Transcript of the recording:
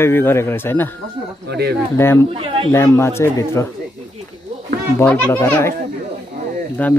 गरेको रहेछ हैन। ल्याम्पमा चाहिँ भित्र बल्ब लगाएर है दामी।